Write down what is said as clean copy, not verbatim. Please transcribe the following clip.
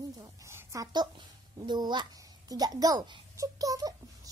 1, 2, 3, go.